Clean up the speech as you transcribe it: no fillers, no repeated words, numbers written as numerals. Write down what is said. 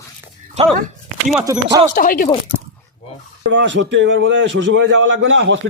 ছাড়ো, কি মারছো তুমি? ছাড়ো। সাহসটা হয় কি করে? মা, সত্যি এবার বোধহয় শ্বশুর বাড়ি যাওয়া লাগবে না, হসপিটাল।